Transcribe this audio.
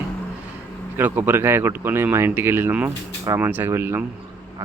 ఇక్కడ కొబ్బరికాయ కొట్టుకొని మా ఇంటికి వెళ్ళినాము, రామంచకి వెళ్ళినాము.